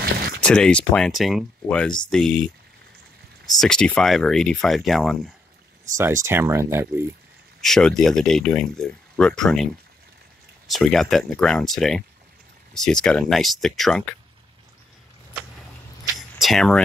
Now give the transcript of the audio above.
Today's planting was the 65 or 85 gallon size tamarind that we showed the other day doing the root pruning. So we got that in the ground today. You see it's got a nice thick trunk. Tamarind.